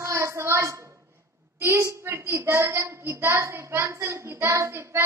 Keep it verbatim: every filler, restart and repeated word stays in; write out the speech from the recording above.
सवाल तीस प्रति दर्जन की दर से पेंसिल की दर से।